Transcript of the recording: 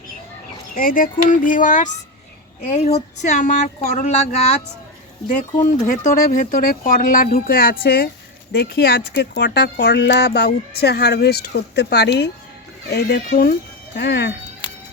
এই দেখুন ভিউয়ার্স, এই হচ্ছে আমার করলা গাছ। দেখুন ভেতরে ভেতরে করলা ঢুকে আছে। দেখি আজকে কটা করলা বা উচ্ছে হারভেস্ট করতে পারি। এই দেখুন, হ্যাঁ।